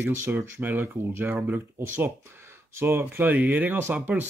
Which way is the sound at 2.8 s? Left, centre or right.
Right.